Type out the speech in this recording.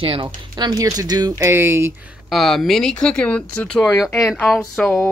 Channel, and I'm here to do a mini cooking tutorial and also